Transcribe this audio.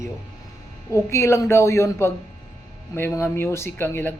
Okay lang daw yon pag may mga music kang ilagay.